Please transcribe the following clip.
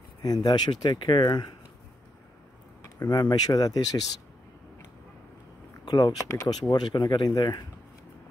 And that should take care. Remember, make sure that this is closed because water is going to get in there.